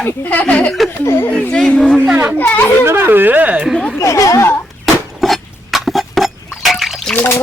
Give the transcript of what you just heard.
என்னடா இது?